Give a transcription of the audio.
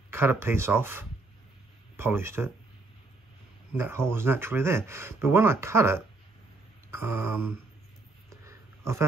Cut a piece off, polished it, and that hole was naturally there. But when I cut it, I found